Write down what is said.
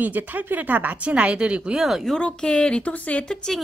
이제 탈피를 다 마친 아이들이고요. 요렇게 리톱스의 특징이